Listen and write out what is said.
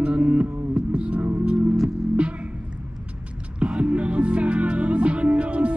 Unknown sounds. Unknown sounds, unknown.